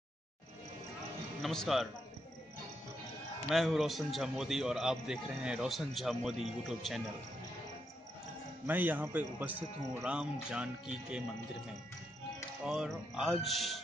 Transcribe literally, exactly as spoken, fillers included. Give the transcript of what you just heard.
नमस्कार, मैं हूं रोशन झा मोदी और आप देख रहे हैं रोशन झा मोदी यूट्यूब चैनल। मैं यहां पे उपस्थित हूं राम जानकी के मंदिर में और आज।